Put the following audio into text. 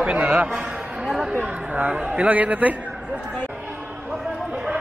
Pin na. Pila gid ito eh?